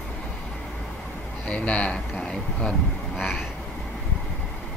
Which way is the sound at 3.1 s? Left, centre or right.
Centre.